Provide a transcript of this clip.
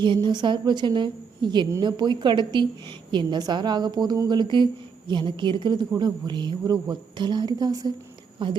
என்ன சார் பிரச்சனை? என்ன போய் கடத்தி என்ன சார் ஆக போகுது உங்களுக்கு? எனக்கு இருக்கிறது கூட ஒரே ஒரு ஒத்த லாரி தான் சார். அது.